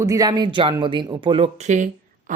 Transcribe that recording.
ক্ষুদিরামের জন্মদিন উপলক্ষে।